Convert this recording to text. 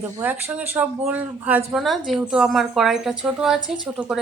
দেবো। একসঙ্গে সব বোল ভাজবো না, যেহেতু আমার কড়াইটা ছোট আছে, ছোট করে।